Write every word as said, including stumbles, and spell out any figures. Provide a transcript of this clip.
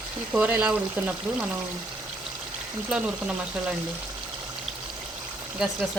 ఈ కూర ఎలా ఉడుకుతున్నప్పుడు మనం ఇంట్లో నూరుకున్న మసాలా అండి, గసగసాలు.